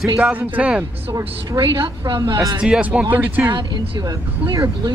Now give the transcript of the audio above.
2010. Soared straight up from STS-132 into a clear blue.